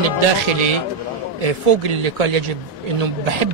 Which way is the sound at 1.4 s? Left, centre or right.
Right.